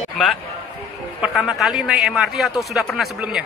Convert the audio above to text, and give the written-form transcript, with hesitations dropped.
Mbak, pertama kali naik MRT atau sudah pernah sebelumnya?